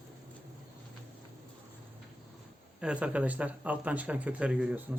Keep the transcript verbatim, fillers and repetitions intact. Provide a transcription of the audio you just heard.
Evet arkadaşlar, alttan çıkan kökleri görüyorsunuz.